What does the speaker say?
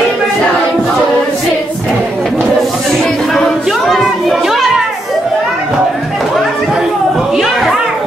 Jongens! Jongens! Hier!